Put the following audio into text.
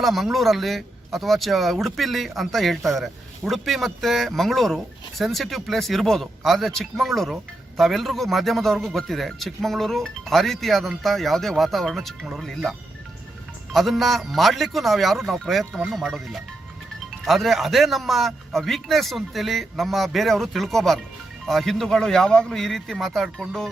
ಮಂಗಳೂರಲ್ಲಿ ಅಥವಾ ಉಡುಪಿಲಿ ಅಂತ ಹೇಳ್ತಾ ಇದ್ದಾರೆ. ಉಡುಪಿ ಮತ್ತು ಮಂಗಳೂರು ಸೆನ್ಸಿಟಿವ್ ಪ್ಲೇಸ್ ಇರ್ಬೋದು, ಆದರೆ ಚಿಕ್ಕಮಗಳೂರು ತಾವೆಲ್ರಿಗೂ ಮಾಧ್ಯಮದವ್ರಿಗೂ ಗೊತ್ತಿದೆ, ಚಿಕ್ಕಮಗಳೂರು ಆ ರೀತಿಯಾದಂಥ ಯಾವುದೇ ವಾತಾವರಣ ಚಿಕ್ಕಮಗಳೂರಲ್ಲಿ ಇಲ್ಲ. ಅದನ್ನು ಮಾಡಲಿಕ್ಕೂ ನಾವು ಯಾರು ಪ್ರಯತ್ನವನ್ನು ಮಾಡೋದಿಲ್ಲ. ಆದರೆ ಅದೇ ನಮ್ಮ ವೀಕ್ನೆಸ್ ಅಂತೇಳಿ ನಮ್ಮ ಬೇರೆಯವರು ತಿಳ್ಕೊಬಾರ್ದು. ಹಿಂದೂಗಳು ಯಾವಾಗಲೂ ಈ ರೀತಿ ಮಾತಾಡಿಕೊಂಡು.